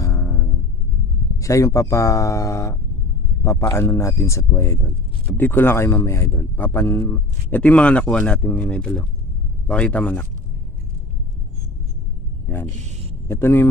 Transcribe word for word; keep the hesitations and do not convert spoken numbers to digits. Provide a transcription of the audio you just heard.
Uh, siya yung papa papaano natin sa tuway, idol. Update ko lang kayo mamaya, idol. Papan, ito yung mga nakuha natin ngayon, idol. Oh. Pakita mo na. Yan. Ito na yung